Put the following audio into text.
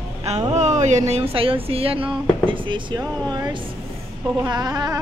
Oh, yan na yung sayo siya, no? This is yours. Wow.